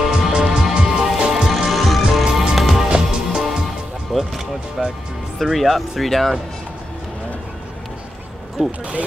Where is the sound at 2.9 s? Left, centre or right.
Centre.